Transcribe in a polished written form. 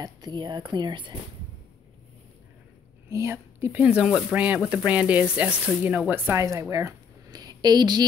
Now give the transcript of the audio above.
At the cleaners. Yep, depends on what the brand is as to, you know, what size I wear. AG.